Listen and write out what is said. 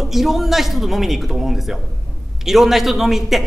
いろんな人と飲みに行くと思うんですよ。いろんな人と飲みに行って。